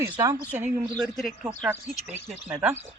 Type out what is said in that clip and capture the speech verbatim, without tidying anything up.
O yüzden bu sene yumruları direkt toprakta hiç bekletmeden.